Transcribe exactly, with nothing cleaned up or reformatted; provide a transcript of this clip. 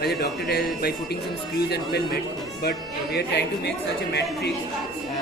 By the doctor by putting some screws and pelmet, but we are trying to make such a matrix.